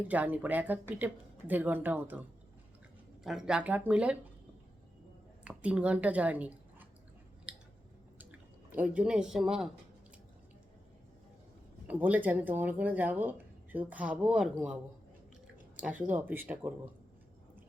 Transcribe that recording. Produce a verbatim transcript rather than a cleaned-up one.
Journey পড়ে, এক এক পিঠে দেড় ঘন্টা মতো, আর যাতায়াত মিলে তিন ঘন্টা জার্নি। ওই জন্য এসছে মা বলেছে আমি তোমার ওখানে যাবো, শুধু খাবো আর ঘুমাবো আর শুধু অফিসটা করবো।